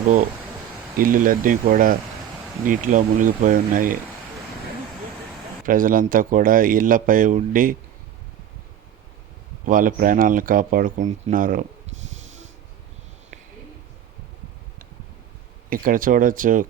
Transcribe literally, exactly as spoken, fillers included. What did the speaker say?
ఇల్లులన్నీ కూడా నీటిలో మునిగిపోయి ఉన్నాయి. ప్రజలంతా కూడా ఇళ్లపై ఉండి వాళ్ళ ప్రాణాలను కాపాడుకుంటున్నారు. ఇక్కడ చూడొచ్చు.